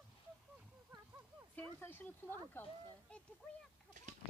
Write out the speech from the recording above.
Senin taşını Tuna mı kaptı?